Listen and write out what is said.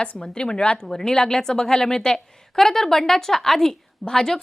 मंत्रिमंडळात वर्णी लागल्याचं बघायला मिळतंय. खरं तर बंडाच्या आधी भाजप.